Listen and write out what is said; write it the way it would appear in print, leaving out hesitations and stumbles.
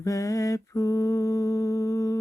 Ve hpu.